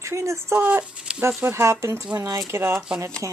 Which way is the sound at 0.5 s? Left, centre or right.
Right.